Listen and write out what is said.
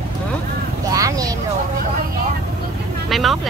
Ừ. Trả anh em rồi. Mai mốt.